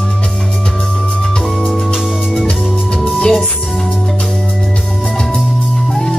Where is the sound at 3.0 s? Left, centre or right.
Left.